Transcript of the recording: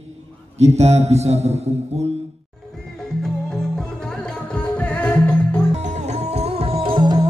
Kita bisa berkumpul.